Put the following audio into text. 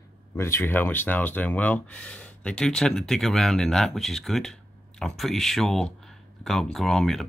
Military helmet snail's doing well. They do tend to dig around in that, which is good. I'm pretty sure the golden gourami at the